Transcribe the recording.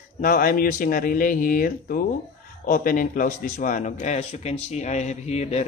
Now I'm using a relay here to open and close this one. Okay, as you can see, I have here the